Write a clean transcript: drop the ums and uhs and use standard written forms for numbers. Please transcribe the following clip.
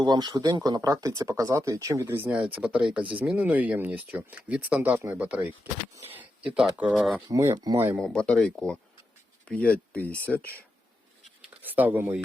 Вам швиденько на практиці показати, чим відрізняється батарейка зі зміненою ємністю від стандартної батарейки. І так, ми маємо батарейку 5000, ставимо її.